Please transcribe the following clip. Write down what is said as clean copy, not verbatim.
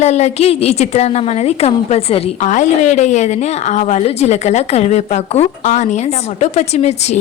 ఈ చిత్రాన్నం అనేది కంపల్సరీ. ఆయిల్ వేడయ్యేదనే ఆవాలు, జీలకర్ర, కరివేపాకు, ఆనియన్స్, టమాటో, పచ్చిమిర్చి.